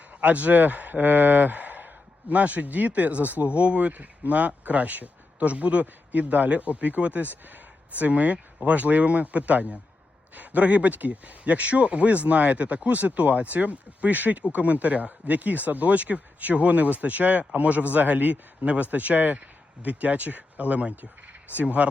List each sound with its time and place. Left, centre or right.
0.1 s a man's voice: right